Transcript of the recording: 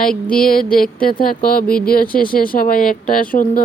Like দিয়ে দেখতে থাকো। ভিডিও শেষে সবাই একটা সুন্দর।